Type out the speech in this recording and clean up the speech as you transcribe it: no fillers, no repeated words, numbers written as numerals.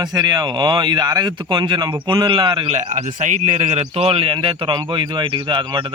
சரியாகும். இது அறகுத்து கொஞ்சம் நம்ம புண்ணுலாம் அறகல, அது சைடில் இருக்கிற தோல் எந்த இடத்துல ரொம்ப இதுவாகிட்டு இருக்குதோ அது மட்டும்.